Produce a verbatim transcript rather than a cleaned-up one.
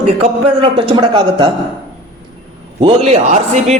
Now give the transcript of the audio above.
Cup ನಾವು touch ಮಾಡೋಕ್ಕಾಗತ್ತಾ? ಹೋಗ್ಲಿ, R C B.